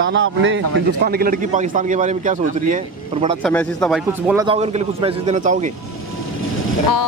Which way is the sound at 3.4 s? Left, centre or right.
Centre.